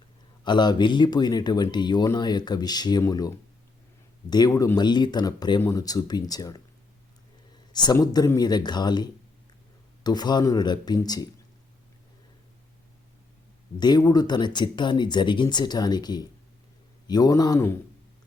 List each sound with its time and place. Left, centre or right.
0.4 s speech: centre
7.7 s speech: centre
13.7 s speech: centre